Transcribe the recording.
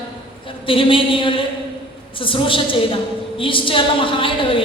തിരുമേനിയുടെ ശുശ്രൂഷ ചെയ്ത ഈസ്റ്റ് കേരള മഹായിടവകയിൽ.